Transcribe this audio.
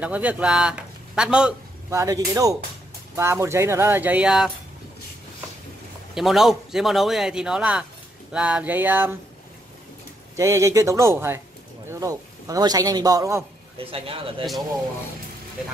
Trong cái việc là tắt mở và điều chỉnh chế độ. Và một dây nữa là dây màu nâu. Dây màu nâu này thì nó là dây chuyển tốc độ này, tốc độ. Còn cái màu xanh này mình bỏ đúng không? Dây xanh á là dây nó.